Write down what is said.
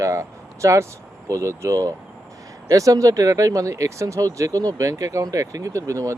Charge প্রযোজ্য। SMJ টেরাটাই money exchange house যে কোনো ব্যাংক অ্যাকাউন্টে 1 রিঙ্গিতের বিনিময়ে।